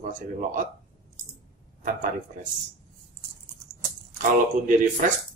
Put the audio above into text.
Kalau saya logout tanpa refresh. Kalaupun di refresh,